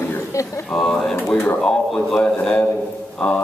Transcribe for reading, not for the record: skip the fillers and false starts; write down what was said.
Here. And we are awfully glad to have him.